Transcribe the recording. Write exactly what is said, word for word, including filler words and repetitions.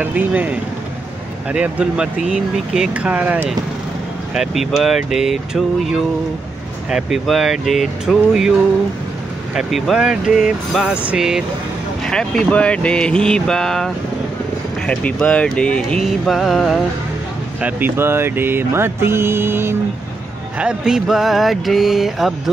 सर्दी में। अरे अब्दुल मतीन भी केक खा रहा है। Happy birthday to you, happy birthday to you, happy birthday Basit, happy birthday Hiba, happy birthday Hiba, happy birthday Mateen, happy birthday Abdul.